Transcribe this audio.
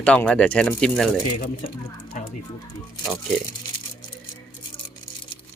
ต้องแล้วเดี๋ยวใช้น้ำจิ้มนั่นเลย โอเคครับไม่ใช่ทางซีฟู้ดดี โอเค